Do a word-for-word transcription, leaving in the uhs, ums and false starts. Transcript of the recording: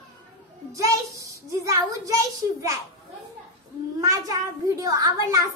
जय जिजाऊ, जय शिवराय. माझा व्हिडिओ आवडला.